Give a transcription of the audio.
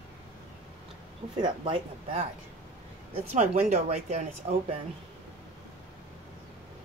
Hopefully that light in the back. That's my window right there and it's open.